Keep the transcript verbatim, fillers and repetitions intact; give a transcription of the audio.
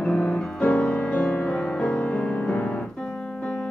(no speech)